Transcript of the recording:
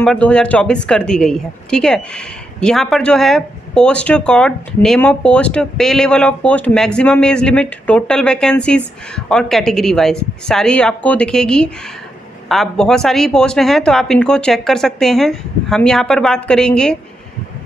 2024 कर दी गई है। ठीक है, यहाँ पर जो है post code, name of post, pay level of post, maximum age limit, total vacancies और कैटेगरी वाइज सारी आपको दिखेगी। आप बहुत सारी पोस्ट हैं तो आप इनको चेक कर सकते हैं। हम यहाँ पर बात करेंगे।